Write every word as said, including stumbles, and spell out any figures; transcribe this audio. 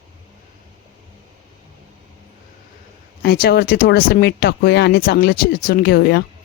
ह्याच्यावरती थोडंसं मीठ टाकूया आणि चांगलं चेचून घेऊया.